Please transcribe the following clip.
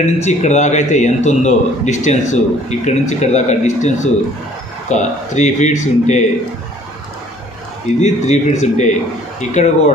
నుంచి ఇక్కడ దాకా అయితే ఎంత ఉందో డిస్టెన్స్, ఇక్కడ నుంచి ఇక్కడ దాకా డిస్టెన్స్ ఒక 3 ఫీట్స్ ఉంటే, ఇది 3 ఫీట్స్ ఉంటే ఇక్కడ కూడా.